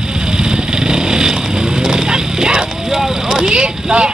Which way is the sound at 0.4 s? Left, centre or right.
Centre.